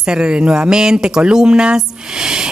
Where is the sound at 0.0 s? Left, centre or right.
Centre.